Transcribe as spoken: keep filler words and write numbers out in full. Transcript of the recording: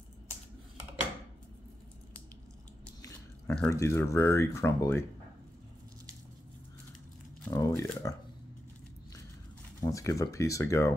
I heard these are very crumbly. Oh yeah. Let's give a piece a go.